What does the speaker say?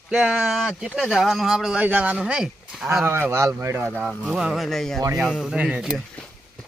એટલે કેટલે જવાનું આપણે? લઈ જવાનું હે. આ હવે વાલ મળવા જવાનું. હવે લઈ યાર. પાણી આવતું નહીં ને એટલે.